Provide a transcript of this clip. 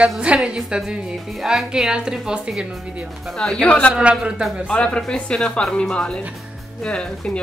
Caduta negli Stati Uniti, anche in altri posti che non vi dirò, però, perché No, io non sono una brutta persona. Ho la propensione a farmi male, quindi.